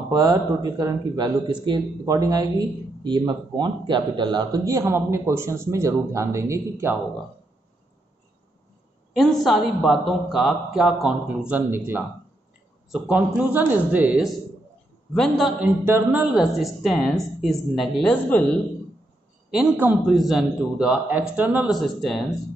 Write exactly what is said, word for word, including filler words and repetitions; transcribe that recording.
पर total current की value किसके अकॉर्डिंग आएगी? E M F upon capital R. तो ये हम अपने क्वेश्चंस में जरूर ध्यान देंगे कि क्या होगा। इन सारी बातों का क्या कंक्लूजन निकला? So conclusion is this: when the internal resistance is negligible in comparison to the external resistance.